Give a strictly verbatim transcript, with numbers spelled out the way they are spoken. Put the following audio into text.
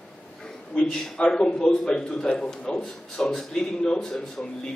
which are composed by two types of nodes, some splitting nodes and some leading.